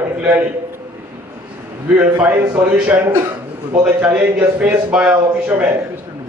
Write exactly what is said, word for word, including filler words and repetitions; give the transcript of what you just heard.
Particularly, we will find solutions for the challenges faced by our fishermen.